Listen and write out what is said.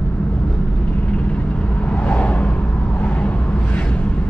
(no speech)